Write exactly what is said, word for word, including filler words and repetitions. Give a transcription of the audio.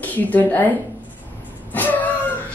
Cute, don't I?